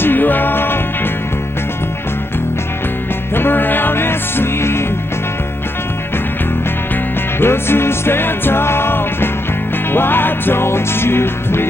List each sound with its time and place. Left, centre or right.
0.0 s music: left
3.3 s music: left
7.3 s music: left